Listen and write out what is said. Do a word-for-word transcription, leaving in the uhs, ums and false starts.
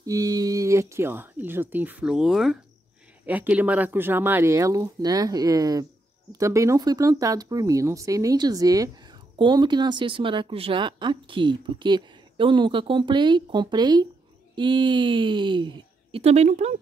E aqui, ó, ele já tem flor. É aquele maracujá amarelo, né? É, também não foi plantado por mim, não sei nem dizer como que nasceu esse maracujá aqui, porque eu nunca comprei, comprei e, e também não plantei.